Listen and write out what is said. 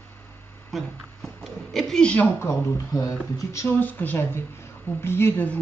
Voilà. Et puis j'ai encore d'autres petites choses que j'avais oublié de vous